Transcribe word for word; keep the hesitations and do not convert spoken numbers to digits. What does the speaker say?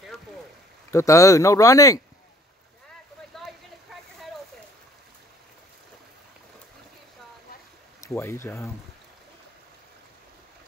Từ từ, no running. Jack, oh my God, you're gonna crack your head open. You too, Sean. Quậy sợ không?